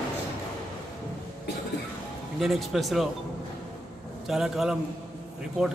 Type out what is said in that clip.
Indian ఎక్స్ప్రెస్లో చాలా కాలం reporter.